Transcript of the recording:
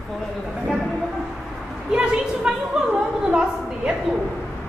E a gente vai enrolando no nosso dedo.